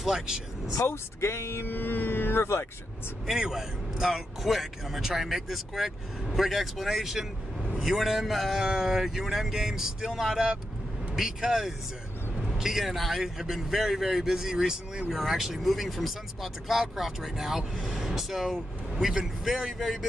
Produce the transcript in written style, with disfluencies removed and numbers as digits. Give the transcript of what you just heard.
Reflections. Post-game reflections. Anyway, quick, and I'm going to try and make this quick. Quick explanation. UNM game still not up because Keegan and I have been very, very busy recently. We are actually moving from Sunspot to Cloudcroft right now. So we've been very, very busy.